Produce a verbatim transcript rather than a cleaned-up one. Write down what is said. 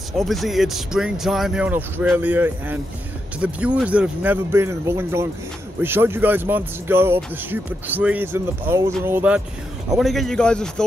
Obviously, it's springtime here in Australia, and to the viewers that have never been in Wollongong, we showed you guys months ago of the stupid trees and the poles and all that. I want to get you guys' thoughts.